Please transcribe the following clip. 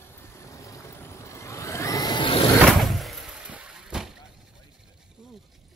Ooh.